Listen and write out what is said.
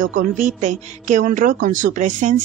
Convite, que honró con su presencia.